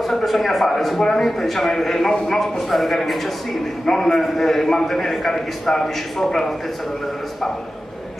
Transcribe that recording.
Cosa bisogna fare? Sicuramente, diciamo, non spostare carichi eccessivi, non mantenere carichi statici sopra l'altezza delle spalle.